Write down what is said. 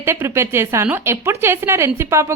అయితే ప్రిపేర్ చేశాను. ఎప్పుడు చేసిన రెన్సీ పాప.